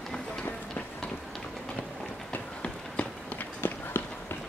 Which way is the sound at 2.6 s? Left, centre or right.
Left.